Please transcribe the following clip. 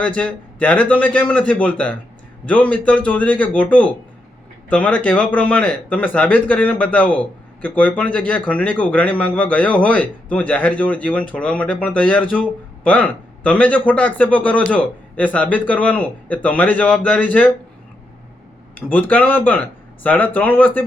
છે ત્યારે તમે કેમ નથી બોલતા? જો મિત્તલ ચૌધરી કે ગોટુ, તમારા કહેવા પ્રમાણે તમે સાબિત કરીને બતાવો કે કોઈ પણ જગ્યાએ ખંડણી કે ઉઘરાણી માંગવા ગયો હોય તો હું જાહેર જીવન છોડવા માટે પણ તૈયાર છું. પણ તમે જે ખોટા આક્ષેપો કરો છો એ સાબિત કરવાનું એ તમારી જવાબદારી છે. ભૂતકાળમાં પણ 3.5 વર્ષથી.